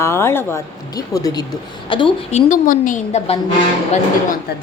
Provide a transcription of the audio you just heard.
ಆಳವಾಗಿ ಹುದುಗಿದ್ದು. ಅದು ಇಂದು ಮೊನ್ನೆಯಿಂದ ಬಂದಿರುವಂಥದ್ದು.